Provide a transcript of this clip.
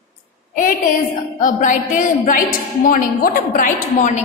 It is a bright, bright morning. What a bright morning.